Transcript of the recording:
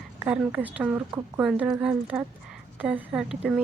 कारण कस्टमर खूप गोंधळ घालतात. त्यासाठी तुम्ही.